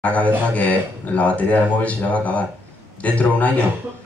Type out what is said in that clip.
La cabeza que la batería del móvil se le va a acabar. Dentro de un año.